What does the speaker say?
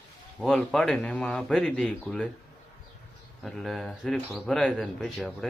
Hall પાડીને એમાં ભરી દઈએ કુલે, એટલે શ્રીફળ ભરાઈ જાય ને પછી આપણે.